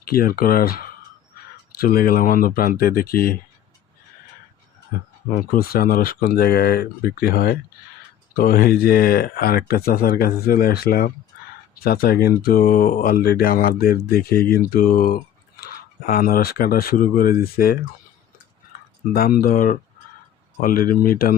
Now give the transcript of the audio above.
কি আর করার, চলে গেলাম অন্য প্রান্তে, দেখি খুচরা আনারস কোন জায়গায় বিক্রি হয়। তো এই যে আরেকটা চাচার কাছে চলে আসলাম। চাচা কিন্তু অলরেডি আমাদের দেখে কিন্তু আনারস কাটা শুরু করে দিছে। দাম দর অলরেডি মিটানো।